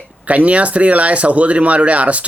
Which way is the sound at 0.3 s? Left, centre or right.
Right.